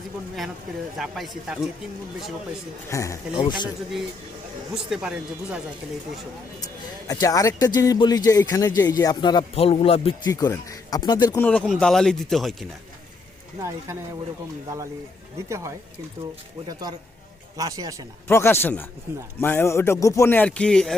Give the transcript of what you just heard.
জীবন মেহনত করে যা পাইছি তার চেয়ে 3 গুণ বেশি পাইছি। হ্যাঁ, তাহলে এখানে যদি বুঝতে পারেন যে বোঝা যায়, তাহলে এটাই সত্যি। আচ্ছা, আরেকটা জিনিস বলি যে এখানে যে এই যে আপনারা ফলগুলা বিক্রি করেন, আপনাদের কোনো রকম দালালি দিতে হয় কিনা? না, এখানে ওইরকম দালালি দিতে হয়, কিন্তু ওইটা তো আর ক্লাসে আসে না, প্রকাশ্যে না, না। মানে ওটা গোপনে আর কি।